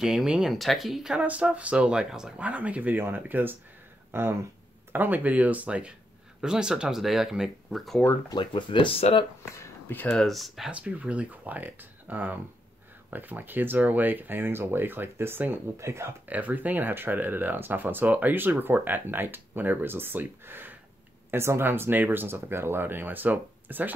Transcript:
Gaming and techie kind of stuff. So like I was like, why not make a video on it? Because I don't make videos like, there's only certain times a day I can record like with this setup because it has to be really quiet. Like if my kids are awake, if anything's awake, like this thing will pick up everything and I have to try to edit it out. It's not fun. So I usually record at night when everybody's asleep. And sometimes neighbors and stuff like that are loud anyway. So it's actually